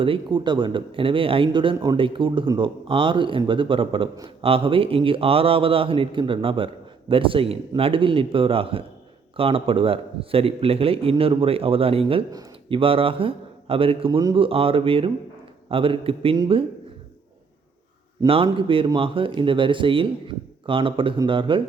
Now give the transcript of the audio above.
கூட்ட வேண்டும். எனவே 5உடன் 1 கூட்டுகின்றோம், 6 என்பது பெறப்படும். ஆகவே இங்கு ஆறாவதாக நிற்கின்ற நபர் வரிசையின் நடுவில் நிற்பவராக காணப்படுவார். சரி பிள்ளைகளை, இன்னொரு முறை அவதானியுங்கள். இவ்வாறாக அவருக்கு முன்பு 6 பேரும் அவருக்கு பின்பு 4 பேருமாக இந்த வரிசையில் காணப்படுகின்றார்கள்.